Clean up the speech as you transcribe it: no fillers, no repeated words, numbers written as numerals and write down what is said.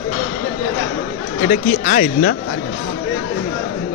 এটা কি আইর না?